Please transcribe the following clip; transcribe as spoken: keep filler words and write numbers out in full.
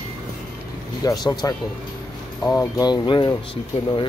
He got some type of all gold rims he putting on here.